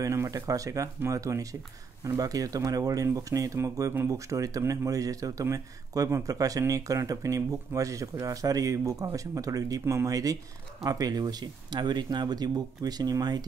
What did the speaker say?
એના માટે ખાસ એક આ મહત્ત્વની છે. અને બાકી જો તમારે world in books નહીં, તમે કોઈ પણ બુક સ્ટોરી તમને મળી જશે, તો તમે કોઈ પણ પ્રકાશનની કરંટ અફેરની બુક વાંચી શકો છો. આ સારી એવી બુક આવે છે, એમાં થોડી ડીપમાં માહિતી આપેલી હોય છે. આવી રીતના આ બધી બુક વિશેની માહિતી.